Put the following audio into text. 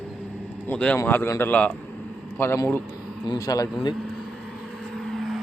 ఉదయం 6 గంటల 13 నిమిషాలు అవుతుంది.